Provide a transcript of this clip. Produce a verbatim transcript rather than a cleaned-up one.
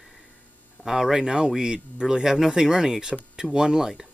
Uh, right now we really have nothing running except to one light.